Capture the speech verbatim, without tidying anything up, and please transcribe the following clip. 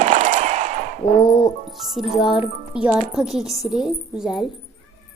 O iksir yar, yarpak iksiri güzel.